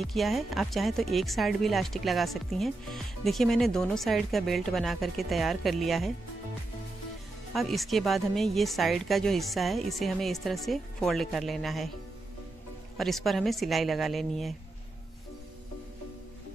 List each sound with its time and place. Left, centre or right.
0.0 s speech: centre
7.5 s speech: centre
12.9 s speech: centre